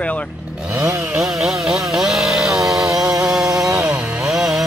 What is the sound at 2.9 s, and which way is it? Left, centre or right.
Chainsaw, centre.